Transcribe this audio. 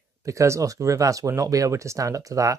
because Oscar Rivas will not be able to stand up to that.